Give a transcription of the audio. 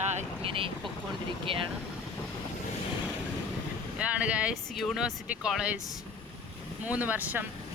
ഇങ്ങനെ പൊയ്ക്കൊണ്ടിരിക്കുകയാണ്. ഇതാണ് guys university college. 3 വർഷം.